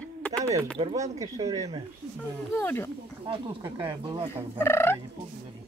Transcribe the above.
Там я в Сбербанке все время был. А тут какая была тогда, я не помню даже.